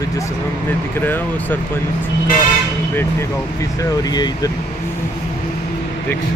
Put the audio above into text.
जो सामने दिख रहा है वो सरपंच का बैठने का ऑफिस है और ये इधर देख।